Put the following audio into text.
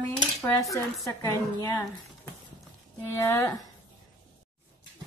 Present sa kanya. Kaya,